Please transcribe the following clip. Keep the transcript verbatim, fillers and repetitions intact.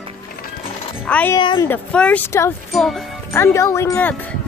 I am the first of four. I'm going up.